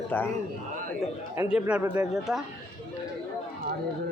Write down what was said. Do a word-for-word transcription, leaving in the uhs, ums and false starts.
ఎంత చెప్పినారు పెద్ద జత?